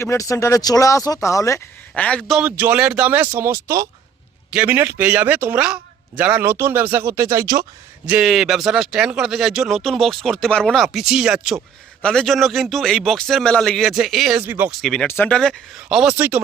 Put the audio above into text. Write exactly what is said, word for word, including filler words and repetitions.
Cabinet সেন্টারে চলে আসো, তাহলে একদম জলের দামে সমস্ত ক্যাবিনেট পেয়ে যাবে তোমরা। যারা নতুন ব্যবসা করতে চাইছো, যে ব্যবসাটা স্ট্যান্ড করাতে চাইছো, নতুন বক্স করতে পারবো না, পিছিয়ে যাচ্ছ, তাদের জন্য কিন্তু এই বক্সের মেলা লেগে গেছে ASB box cabinet সেন্টারে। অবশ্যই তোমরা।